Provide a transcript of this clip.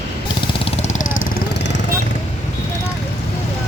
পুরুষ।